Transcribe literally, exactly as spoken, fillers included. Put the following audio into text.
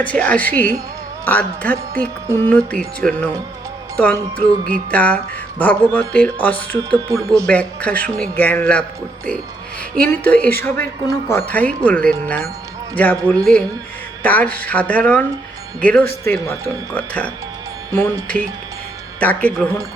কাছে আসি আধ্যাত্মিক উন্নতির জন্য, তন্ত্র, গীতা, ভগবতের অশ্রুতপূর্ব ব্যাখ্যা শুনে জ্ঞান লাভ করতে। ইনি তো এসবের কোনো কথাই বললেন না। যা বললেন তার সাধারণ গেরস্থের মতন কথা। মন ঠিক তাকে গ্রহণ।